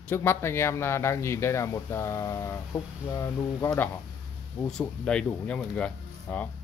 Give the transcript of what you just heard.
Trước mắt anh em đang nhìn đây là một khúc nu gõ đỏ, u sụn đầy đủ nha mọi người. Đó.